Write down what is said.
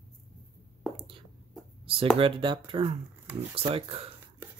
Cigarette adapter, looks like.